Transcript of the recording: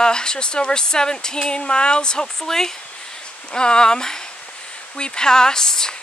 Just over 17 miles, hopefully. We passed.